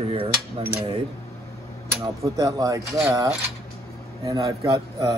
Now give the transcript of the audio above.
Here that I made, and I'll put that like that. And I've got